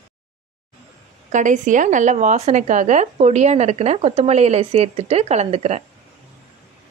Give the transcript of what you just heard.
கடைசியாக நல்ல வாசனைக்காக பொடியாக நறுக்கின கொத்தமல்லி இலை சேர்த்துட்டு கலந்துக்கிறேன்.